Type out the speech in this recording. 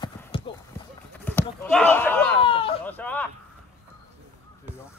よっしゃ。